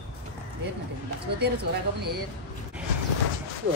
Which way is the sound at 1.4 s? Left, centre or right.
Right.